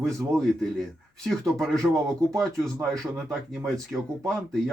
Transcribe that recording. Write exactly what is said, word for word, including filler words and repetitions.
Визволителі. Всі, хто переживав окупацію, знає, що не так німецькі окупанти,